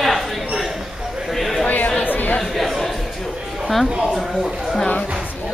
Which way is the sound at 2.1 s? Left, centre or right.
Left.